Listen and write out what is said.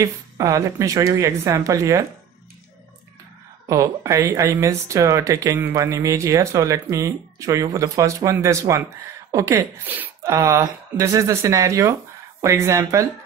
If let me show you example here. Oh, I missed taking one image here, so let me show you for the first one, this one. Okay, this is the scenario. For example,